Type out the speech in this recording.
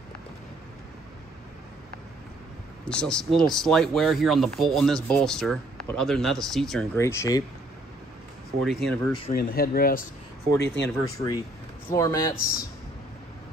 Just a little slight wear here on the bolt on this bolster, but other than that, the seats are in great shape. 40th anniversary in the headrest, 40th anniversary floor mats.